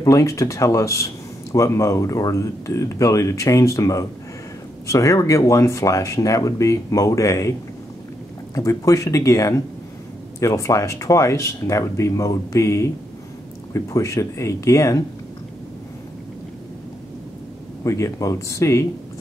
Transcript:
Blinks to tell us what mode, or the ability to change the mode. So here we get one flash, and that would be mode A. If we push it again, it'll flash twice, and that would be mode B. If we push it again, we get mode C.